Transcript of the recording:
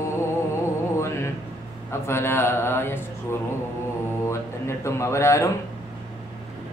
അഫലാ യശ്കുറൂൻ. എന്നിട്ടും അവരാരും